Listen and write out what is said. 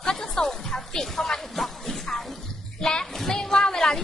ก็จะส่ง traffic เข้ามาถึงบล็อกของดิฉัน และไม่ว่าเวลาที่